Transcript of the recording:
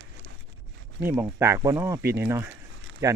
มีหม่องตากบ่น้อปีนี้เนาะ